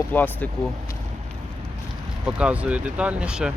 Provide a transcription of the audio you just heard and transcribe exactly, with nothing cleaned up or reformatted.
Пластику показую детальніше.